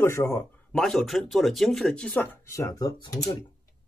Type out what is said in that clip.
这个时候，马晓春做了精确的计算，选择从这里。